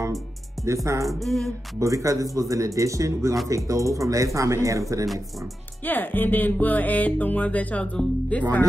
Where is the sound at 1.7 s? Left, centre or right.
Right.